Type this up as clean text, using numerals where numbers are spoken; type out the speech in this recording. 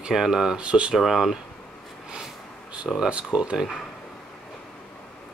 Can switch it around. So that's a cool thing.